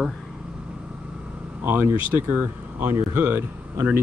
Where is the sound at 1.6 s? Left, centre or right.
Right.